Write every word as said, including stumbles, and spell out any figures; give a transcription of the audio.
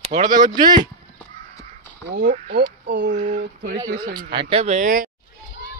फोड़ दे गुज्जी। ओ ओ ओ थोड़ी ट्विस्ट। हटे बे।